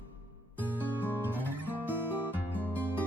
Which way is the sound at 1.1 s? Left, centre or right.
Centre.